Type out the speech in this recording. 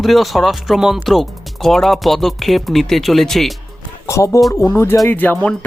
কেন্দ্রীয় স্বরাষ্ট্রমন্ত্রক কড়া পদক্ষেপ নিতে চলেছে। খবর অনুযায়ী যেমনটা